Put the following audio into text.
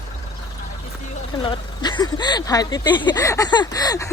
ขึ้นรถ ถ่ายติติ